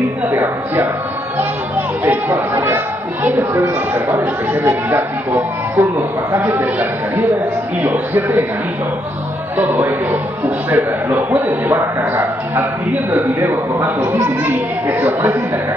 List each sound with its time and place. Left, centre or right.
0.3 s a woman's voice: right
2.0 s a woman's voice: right
3.9 s a woman's voice: right
9.6 s a woman's voice: right